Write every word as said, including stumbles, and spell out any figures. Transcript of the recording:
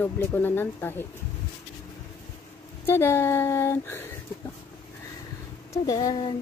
Doble ko na ng tahi. Tadan! Tadan!